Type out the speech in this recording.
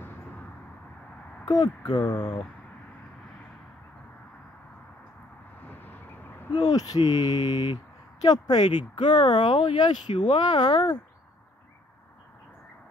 Good girl. Lucy, you're a pretty girl. Yes, you are.